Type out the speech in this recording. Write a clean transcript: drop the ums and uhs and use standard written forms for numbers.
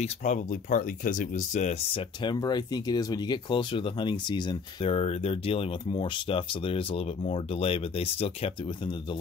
Probably partly because it was September, I think it is. When you get closer to the hunting season, they're dealing with more stuff, so there is a little bit more delay, but they still kept it within the delay.